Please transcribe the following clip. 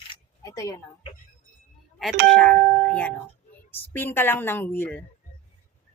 Ito yun, oh. Ito siya. Ayan, oh. Spin ka lang ng wheel.